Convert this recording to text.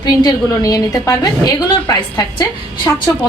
প্রিন্টেরগুলো নিয়ে নিতে পারবেন। এগুলোর প্রাইস থাকছে 700।